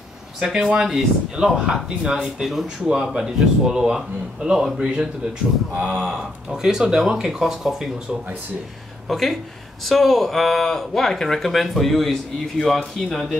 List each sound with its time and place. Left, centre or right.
0.4 s speech: centre
5.8 s speech: right
6.5 s speech: centre
9.1 s speech: centre